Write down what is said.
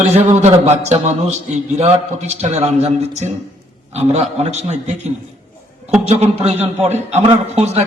সাহেবের মতো একটা বাচ্চা মানুষ এই বিরাট প্রতিষ্ঠানের আঞ্জাম দিচ্ছেন, আমরা অনেক সময় দেখি না। খুব যখন প্রয়োজন পড়ে আমরা খোঁজ রাখি।